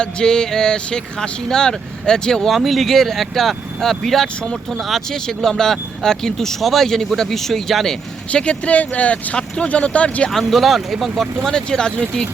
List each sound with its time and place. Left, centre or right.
0.0 s speech: centre
2.5 s speech: centre
5.1 s speech: centre
8.3 s speech: left
10.2 s speech: centre
11.5 s speech: centre